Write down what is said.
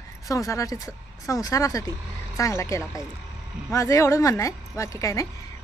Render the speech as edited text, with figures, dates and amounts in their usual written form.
संसारासाठी चांगला केला पाहिजे. माझं एवढंच म्हणणं आहे, बाकी काय नाही.